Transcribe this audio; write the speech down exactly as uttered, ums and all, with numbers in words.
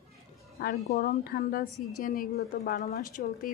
আর গরম ঠান্ডা সিজন এগুলো তো বারো মাস চলতেই।